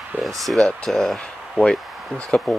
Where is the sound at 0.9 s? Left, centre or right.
Centre.